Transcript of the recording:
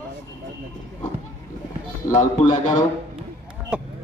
Lalpul 11।